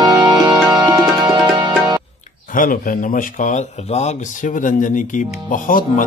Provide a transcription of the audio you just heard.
Hello friend, नमस्कार। राग शिवरंजनी की बहुत।